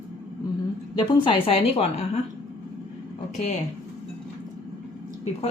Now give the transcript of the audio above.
อือฮึเดี๋ยวเพิ่งใส่ใส่อันนี้ก่อนอ่ะฮะ โอเค บีบเข้า